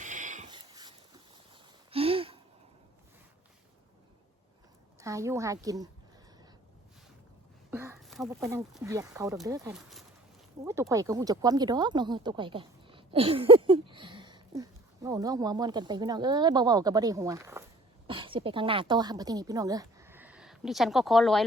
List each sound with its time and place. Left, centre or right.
0.0 s a sound: right
4.9 s speech: centre
7.7 s a woman's voice: centre